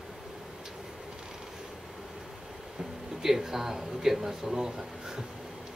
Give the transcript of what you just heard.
ลูกเกดค่ะลูกเกดมาโซโล่ค่ะ